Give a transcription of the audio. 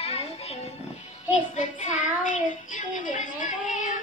Here's the towel.